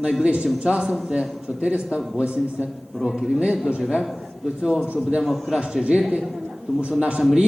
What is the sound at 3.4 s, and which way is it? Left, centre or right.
Speech, right.